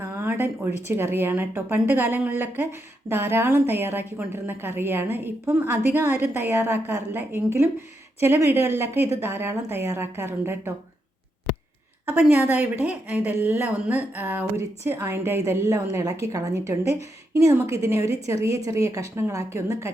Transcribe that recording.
നാടൻ ഒഴിച്ച് കറിയാണ് കേട്ടോ. പണ്ട് കാലങ്ങളിലൊക്കെ ധാരാളം തയ്യാറാക്കിക്കൊണ്ടിരുന്ന കറിയാണ്. ഇപ്പം അധികം ആരും തയ്യാറാക്കാറില്ല, എങ്കിലും ചില വീടുകളിലൊക്കെ ഇത് ധാരാളം തയ്യാറാക്കാറുണ്ട് കേട്ടോ. അപ്പം ഞാൻ ഇവിടെ ഇതെല്ലാം ഒന്ന് ഉരിച്ച് അതിന്റെ ഇതെല്ലാം ഒന്ന് ഇളക്കി കളഞ്ഞിട്ടുണ്ട്. ഇനി നമുക്കിതിനെ ഒരു ചെറിയ ചെറിയ കഷ്ണങ്ങളാക്കി ഒന്ന്